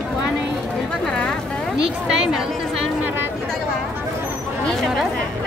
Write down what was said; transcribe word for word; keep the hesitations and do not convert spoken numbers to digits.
Next time, ako sa Almarat.